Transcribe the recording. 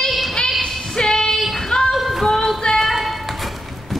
XC Grootbolte.